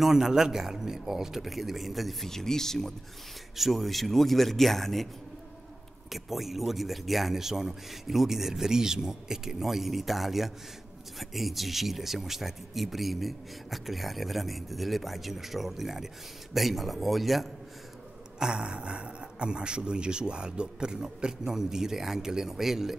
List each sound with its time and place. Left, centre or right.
0.0 s speech: centre
3.5 s speech: centre
6.0 s speech: centre
18.4 s speech: centre